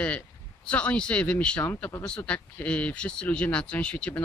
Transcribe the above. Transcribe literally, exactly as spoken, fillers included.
Co oni sobie wymyślą, to po prostu tak wszyscy ludzie na całym świecie będą.